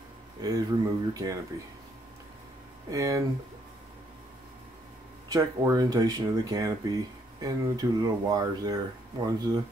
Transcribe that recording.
Is remove your canopy and check orientation of the canopy and the two little wires there. One's the